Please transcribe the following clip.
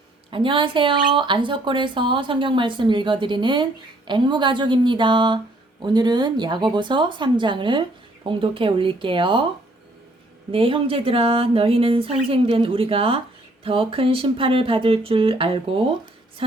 안녕하세요. 안석골에서 성경 말씀 읽어드리는 앵무가족입니다. 오늘은 야고보서 3장을 봉독해 올릴게요. 내 형제들아, 너희는 선생된 우리가 더 큰 심판을 받을 줄 알고.